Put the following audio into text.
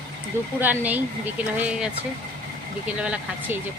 দুপুর আর নেই, বিকেল হয়ে গেছে। বিকেলবেলা খাচ্ছি এই যে।